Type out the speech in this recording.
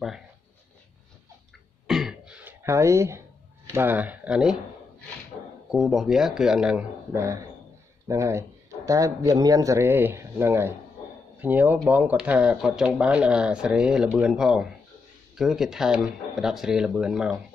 បាទហើយបាទអានេះគូរបស់វាគឺអាហ្នឹងបាទហ្នឹងហើយតែវាមានសេរីហ្នឹងហើយភ្ញៀវបងគាត់ថាគាត់ចង់បានអាសេរីលបឿនផងគឺគេថែមប្រដាប់សេរីលបឿនមក។